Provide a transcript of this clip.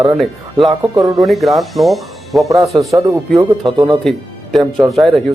કારણે લાખો કરોડોની ગ્રાન્ટનો વપરાશ સદુપયોગ થતો નથી તેમ ચર્ચાઈ રહ્યું.